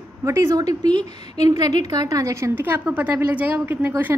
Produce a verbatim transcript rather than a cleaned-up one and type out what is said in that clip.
What is O T P in credit card transaction, ठीक है, आपको पता भी लग जाएगा वो कितने क्वेश्चन।